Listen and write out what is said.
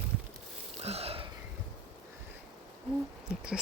І.